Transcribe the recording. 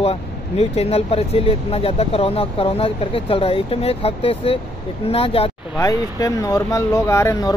News channel पर, इसीलिए इतना ज़्यादा कोरोना कोरोना करके चल रहा है। इस टाइम एक हफ्ते से इतना ज़्यादा। तो भाई इस टाइम नॉर्मल लोग आ रहे हैं।